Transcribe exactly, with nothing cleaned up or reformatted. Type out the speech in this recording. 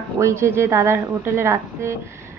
ওই যে যে দাদার হোটেলে রাত্রে।